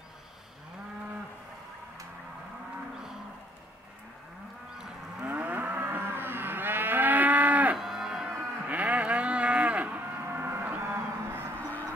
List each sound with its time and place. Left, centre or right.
5.2 s moo: right
7.7 s livestock: centre
8.3 s cattle: right
9.9 s a sound: right